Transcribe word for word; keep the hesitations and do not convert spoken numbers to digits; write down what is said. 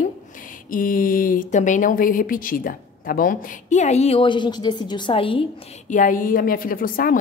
E também não veio repetida, tá bom? E aí, hoje a gente decidiu sair, e aí a minha filha falou assim, ah, mãe,